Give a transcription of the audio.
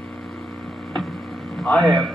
I am.